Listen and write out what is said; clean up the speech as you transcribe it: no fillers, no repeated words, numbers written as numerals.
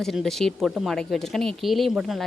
ரெண்டு ஷீட் போட்டு மடக்கி வச்சுருக்கேன். நீங்கள் கீழேயும் போட்டு நல்லா.